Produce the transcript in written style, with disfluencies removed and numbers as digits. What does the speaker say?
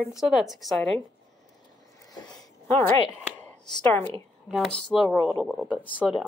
So that's exciting. Alright, Starmie. I'm gonna slow roll it a little bit. Slow down.